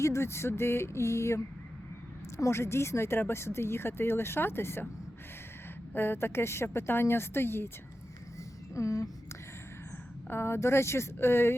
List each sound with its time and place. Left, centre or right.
0.0 s speech: left
2.4 s speech: left
5.9 s speech: left
8.7 s a sound: left
10.2 s speech: left